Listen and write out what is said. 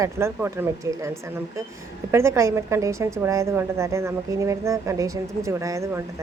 ആയിട്ടുള്ള കോട്ടൺ മെറ്റീരിയൽസാണ്. നമുക്ക് ഇപ്പോഴത്തെ ക്ലൈമറ്റ് കണ്ടീഷൻ ചൂടായത് കൊണ്ട് തന്നെ നമുക്ക് ഇനി വരുന്ന കണ്ടീഷൻസും ചൂടായത് കൊണ്ട്.